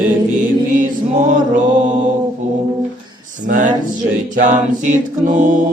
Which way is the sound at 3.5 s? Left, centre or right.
Right.